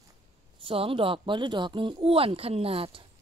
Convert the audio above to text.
สองดอกบ่หรือดอกหนึ่ง อ้วนขนาด